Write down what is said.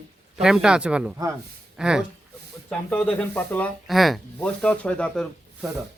ফ্রেমটা আছে ভালো। হ্যাঁ। হ্যাঁ। চামটাও দেখেন পাতলা। হ্যাঁ। বয়সটাও 6 দাঁতের, 6 দাঁত।